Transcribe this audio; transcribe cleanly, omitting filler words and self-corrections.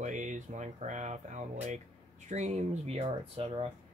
Plays, Minecraft, Alan Wake, streams, VR, etc.